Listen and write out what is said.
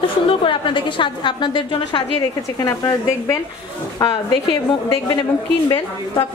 সুন্দর করে আপনাদের জন্য সাজিয়ে রেখেছে এখানে, আপনারা দেখবেন, দেখবেন এবং কিনবেন। তো।